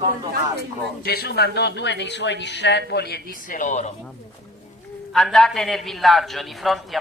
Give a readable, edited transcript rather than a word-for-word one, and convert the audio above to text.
Secondo Marco, Gesù mandò due dei suoi discepoli e disse loro: andate nel villaggio di fronte a